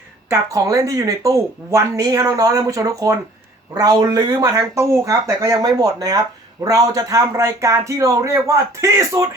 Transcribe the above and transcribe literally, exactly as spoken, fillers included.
กับของเล่นที่อยู่ในตู้วันนี้ครับน้องๆท่านผู้ชมทุกคน เราลื้อมาทั้งตู้ครับ แต่ก็ยังไม่หมดนะครับ เราจะทำรายการที่เราเรียกว่าที่สุด